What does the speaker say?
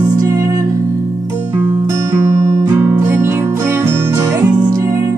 Still, then you can taste it.